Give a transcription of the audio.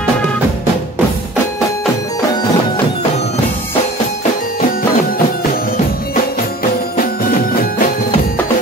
(no speech)